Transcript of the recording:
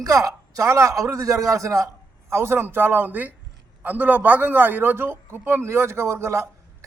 ఇంకా చాలా అభివృద్ధి జరగాల్సిన అవసరం చాలా ఉంది. అందులో భాగంగా ఈరోజు కుప్పం నియోజకవర్గాల.